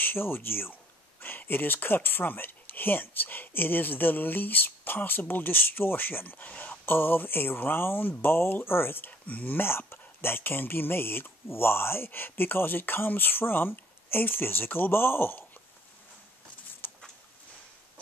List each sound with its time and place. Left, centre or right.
0.0 s speech: left
6.9 s speech: left
9.2 s speech: left
9.6 s speech: left
16.8 s a sound: left